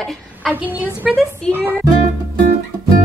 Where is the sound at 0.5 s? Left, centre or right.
Right.